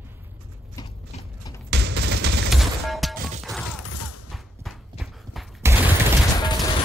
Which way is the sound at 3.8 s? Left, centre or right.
Left.